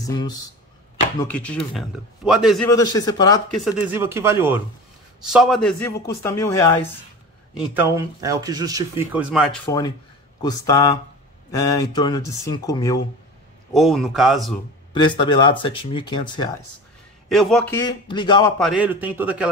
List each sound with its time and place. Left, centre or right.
0.0 s speech: centre
2.7 s speech: centre
3.5 s speech: centre
7.7 s speech: centre
9.7 s speech: centre
13.7 s speech: centre
14.9 s speech: centre
17.3 s speech: centre
18.6 s speech: centre